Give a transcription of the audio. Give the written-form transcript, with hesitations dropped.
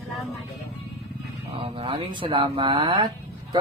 Salamat. Oh, maraming salamat.